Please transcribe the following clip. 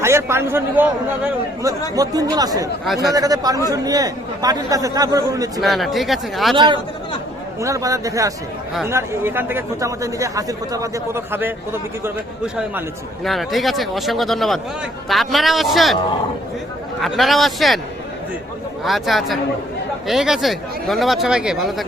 ভাইয়ের পারমিশন নিব, উনাদের মোট তিনজন আসে, উনাদের কাছে পারমিশন নিয়ে পার্টির কাছে তারপরে গরু নিচ্ছি। না না, ঠিক আছে, আচ্ছা। উনার বাজার দেখে আসে, উনার এখান থেকে খোঁচা মাচা নিজে হাসির খোঁচা বাদ দিয়ে কত খাবে কত বিক্রি করবে ওই হিসাবে মাল নিচ্ছি। না না, ঠিক আছে, অসংখ্য ধন্যবাদ। তা আপনারাও আসছেন? আপনারাও আসছেন? আচ্ছা আচ্ছা, ঠিক আছে, ধন্যবাদ সবাইকে, ভালো থাকবেন।